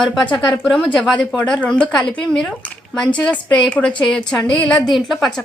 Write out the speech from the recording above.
పచ్చకర్పూరము, జవ్వాది powder రెండు కలిపి మీరు మంచిగా స్ప్రే కూడా చేయొచ్చండి. ఇలా దీంట్లో పచ్చ